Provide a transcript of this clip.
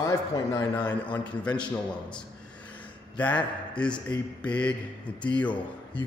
5.99 on conventional loans. That is a big deal. You